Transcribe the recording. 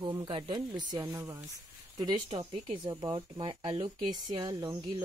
Home Garden, Luciana Vaz. Today's topic is about my Alocasia Longi.